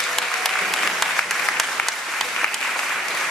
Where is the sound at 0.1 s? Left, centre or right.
Centre.